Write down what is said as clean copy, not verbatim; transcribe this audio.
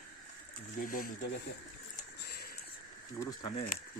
Guru sthane.